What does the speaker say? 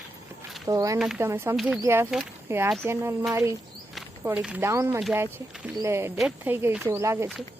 તો એનાથી તમે સમજી ગયા છો કે આ ચેનલ મારી થોડીક ડાઉનમાં જાય છે, એટલે ડેડ થઈ ગઈ છે એવું લાગે છે.